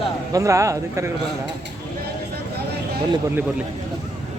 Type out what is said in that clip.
ಬಂದ್ರಾ ಅಧಿಕಾರಿಗಳು? ಬಂದ್ರಾ? ಬರಲಿ, ಬರಲಿ, ಬರಲಿ.